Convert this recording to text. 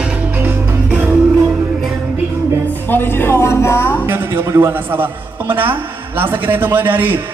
Mohon izin Pak Waka untuk 32 nasabah pemenang. Langsung kita hitung mulai dari.